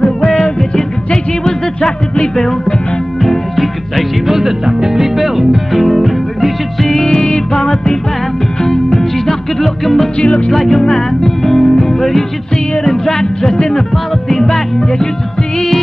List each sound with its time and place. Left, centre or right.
1.4 s music: centre
4.3 s music: centre
7.0 s music: left
7.6 s music: centre
14.3 s music: centre